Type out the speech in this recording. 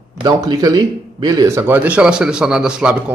Dá um clique ali, beleza. Agora deixa ela selecionada a sílaba.